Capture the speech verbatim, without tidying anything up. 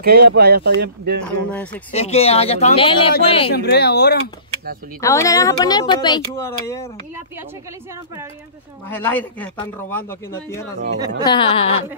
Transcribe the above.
Aquella, pues allá está bien, bien, bien. Una decepción. Es que allá estaban. Dele, pues. Sembré ahora. ¿A dónde la vas a poner, pues, Pey? ¿Y la piocha que le hicieron para abrir empezó? Más el aire que se están robando aquí en la tierra.